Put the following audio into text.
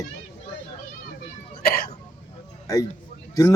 এই।